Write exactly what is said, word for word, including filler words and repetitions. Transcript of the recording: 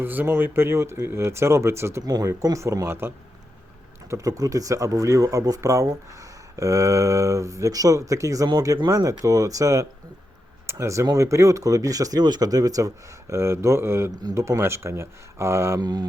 В зимовий період. Е, Це робиться з допомогою конформата, тобто крутиться або вліво, або вправо. Е, Якщо такий замок, як в мене, то це зимовий період, коли більша стрілочка дивиться е, до, е, до помешкання, а.